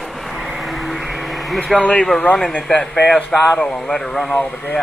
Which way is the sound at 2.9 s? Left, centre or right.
Centre.